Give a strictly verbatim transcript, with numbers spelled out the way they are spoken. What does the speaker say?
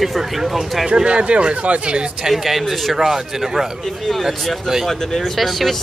For a ping pong table. Do you have any idea what it's like to lose ten games of charades in a row? That's like, Especially with